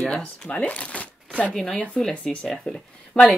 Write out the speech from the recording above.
¿Vale? O sea, que no hay azules, sí, sí hay azules. Vale.